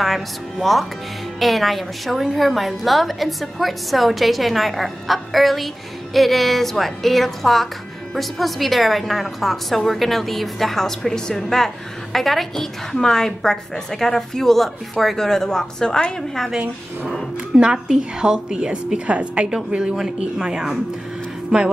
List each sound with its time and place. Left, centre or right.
0.0 s a woman's voice: centre
17.6 s a woman's voice: centre